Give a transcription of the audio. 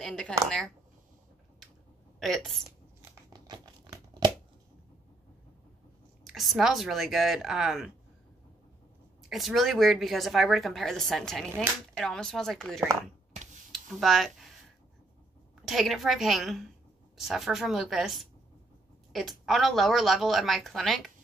Indica in there. It smells really good. It's really weird because if I were to compare the scent to anything, it almost smells like Blue Dream. But taking it for my pain, suffer from lupus, it's on a lower level at my clinic.